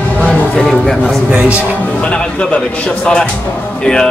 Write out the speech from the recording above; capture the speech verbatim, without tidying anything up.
وأنا نموت عليهم كاع. يعيشك. Manara Club avec Cheb Salah et.